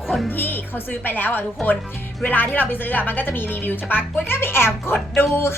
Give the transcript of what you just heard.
คนที่เขาซื้อไปแล้วอ่ะทุกคน เวลาที่เราไปซื้ออ่ะมันก็จะมีรีวิวใช่ปะกุ้ยก็ไปแอบกดดู